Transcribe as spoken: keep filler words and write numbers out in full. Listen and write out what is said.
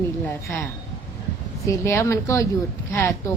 นี่แหละค่ะ เสร็จแล้วมันก็หยุดค่ะตก